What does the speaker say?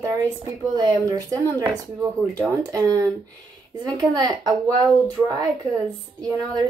There is people that understand and there is people who don't, and it's been kind of a wild ride because, you know, there